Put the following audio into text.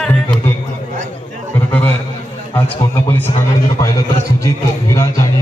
करतोय. खरं तर आज कोंडापल्ली संघाकडे जर पाहिलं तर सुजित, विराज आणि.